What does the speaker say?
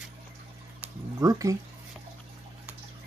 Grookey.